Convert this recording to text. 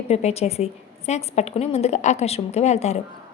Prepare చేసి snacks పట్టుకుని ముందుగా ఆకాష్ రూమ్కి వెళ్తారు.